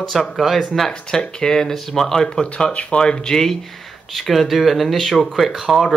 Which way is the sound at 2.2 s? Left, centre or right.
Left.